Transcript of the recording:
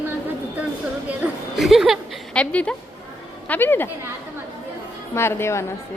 300 રૂપિયા. આપી દીધા, આપી દીધા, મારે દેવાના છે.